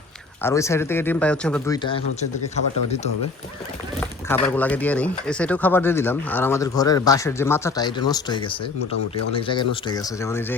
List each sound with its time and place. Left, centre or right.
0.4 s speech: centre
4.3 s speech: centre